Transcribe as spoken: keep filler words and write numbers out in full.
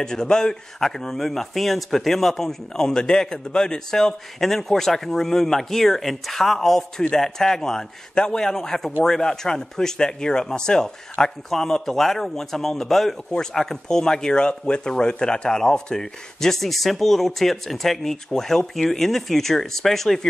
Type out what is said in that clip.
Of the boat. I can remove my fins, put them up on, on the deck of the boat itself, and then of course I can remove my gear and tie off to that tag line. That way I don't have to worry about trying to push that gear up myself. I can climb up the ladder once I'm on the boat. Of course, I can pull my gear up with the rope that I tied off to. Just these simple little tips and techniques will help you in the future, especially if you're